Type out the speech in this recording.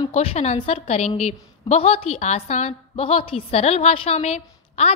Question answer करेंगे, बहुत ही आसान, बहुत ही सरल भाषा में। आज।